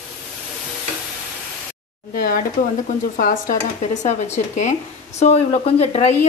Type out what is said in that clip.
இந்த அடுப்பு வந்து கொஞ்சம் ஃபாஸ்ட்டாக தான் பெருசாக வச்சுருக்கேன். ஸோ இவ்வளோ கொஞ்சம் ட்ரை.